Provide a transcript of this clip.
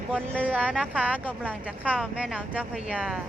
บนเรือนะคะกำลังจะเข้าแม่น้ำเจ้าพระยา